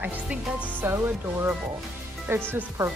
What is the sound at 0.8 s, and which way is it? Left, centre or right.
Music, right.